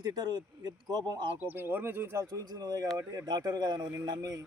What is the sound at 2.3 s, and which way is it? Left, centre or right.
Speech, right.